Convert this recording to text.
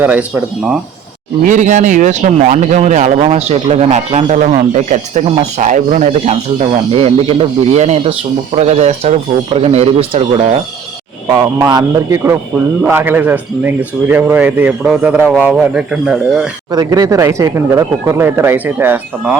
Rice పెడుతున్నాం. మీరు కానీ యూఎస్లో మాంట్గోమరీ అలబామా స్టేట్లో కానీ అట్లాంటాలో ఉంటే ఖచ్చితంగా మా సాయి బ్రోని అయితే కన్సల్ట్ అవ్వండి. ఎందుకంటే బిర్యానీ అయితే సూపర్గా చేస్తాడు, సూపర్గా నేర్పిస్తాడు కూడా. మా అందరికీ కూడా ఫుల్ ఆకలేసేస్తుంది. ఇంక సూర్య బ్రో అయితే ఎప్పుడవుతుందిరా బాబు అన్నట్టున్నాడు. ఒక దగ్గర అయితే రైస్ అయిపోయింది కదా, కుక్కర్లో అయితే రైస్ అయితే వేస్తున్నాం.